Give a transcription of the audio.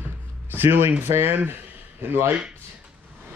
Ceiling fan and lights.